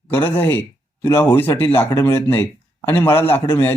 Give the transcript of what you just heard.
गरज आहे. तुला होळीसाठी लाकडं मिळत नाहीत आणि मला लाकडं मिळाली.